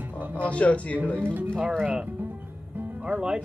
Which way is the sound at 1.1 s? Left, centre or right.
Right.